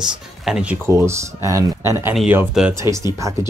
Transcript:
Energy Cores and any of the tasty packages.